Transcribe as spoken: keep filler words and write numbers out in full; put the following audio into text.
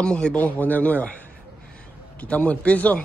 Y vamos a poner nueva. Quitamos el piso.